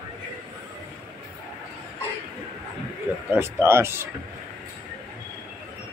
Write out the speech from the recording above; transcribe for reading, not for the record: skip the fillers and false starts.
Sa taas-taas.